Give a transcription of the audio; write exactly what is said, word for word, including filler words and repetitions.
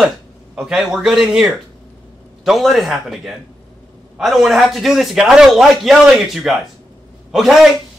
Okay, we're good in here. Don't let it happen again. I don't want to have to do this again. I don't like yelling at you guys. Okay?